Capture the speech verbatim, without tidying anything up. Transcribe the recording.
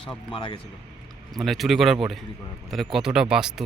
সব মারা গেছিলো। মানে চুরি করার পরে? চুরি করার পরে। তাহলে কতটা বাস্তব।